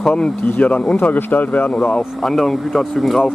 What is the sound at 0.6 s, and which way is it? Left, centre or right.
Speech, left.